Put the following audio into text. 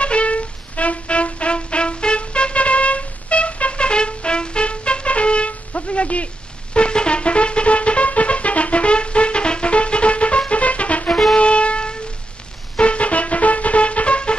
突撃。